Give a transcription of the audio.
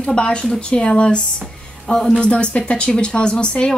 Abaixo do que elas nos dão expectativa de que elas vão ser. Eu